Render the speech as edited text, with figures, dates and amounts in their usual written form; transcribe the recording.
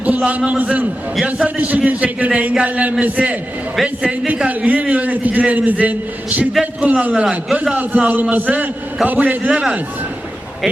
Kullanmamızın yasa dışı bir şekilde engellenmesi ve sendika üye ve yöneticilerimizin şiddet kullanılarak gözaltına alınması kabul edilemez.